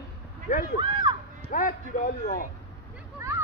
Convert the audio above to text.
Hjælpe. Rigtigt, Oliver.